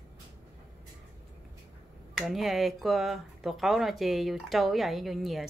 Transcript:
Cov niag kua tuav qaub no ces yus rau ib yam yus nyiam.